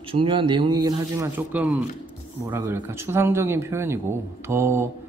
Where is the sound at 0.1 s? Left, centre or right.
Centre.